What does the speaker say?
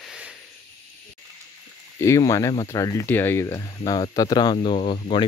ಈ ಮನೆ ಮಾತ್ರ ಅಲ್ಟಿ ಆಗಿದೆ. ನಾವು ಹತ್ತತ್ರ ಒಂದು ಗೋಣಿ.